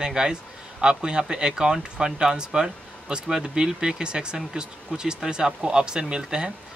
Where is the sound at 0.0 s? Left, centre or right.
Centre.